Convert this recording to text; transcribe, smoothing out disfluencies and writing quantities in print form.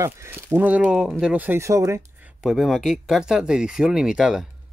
Uno de los 6 sobres, pues vemos aquí cartas de edición limitada.